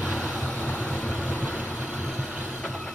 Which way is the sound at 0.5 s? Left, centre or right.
Left.